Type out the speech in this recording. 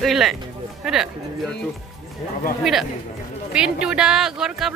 ओइलाय होदो फैदो पिन्टु दा गरखा।